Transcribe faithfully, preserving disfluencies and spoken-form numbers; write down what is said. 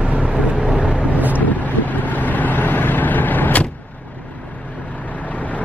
(no speech)